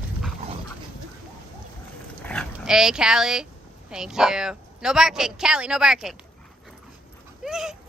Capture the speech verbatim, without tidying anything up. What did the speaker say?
Hey, Callie. Thank you. No barking. Callie, no barking.